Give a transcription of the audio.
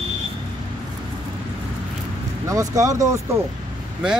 नमस्कार दोस्तों, मैं